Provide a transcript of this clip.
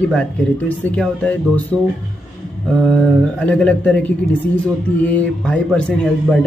की बात करें तो इससे क्या होता है, 200 अलग अलग तरह की डिसीज़ होती है, 5% हेल्थ बर्डन।